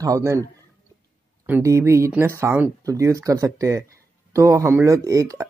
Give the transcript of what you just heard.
dB जितना sound produce कर सकते हैं। तो हम लोग एक।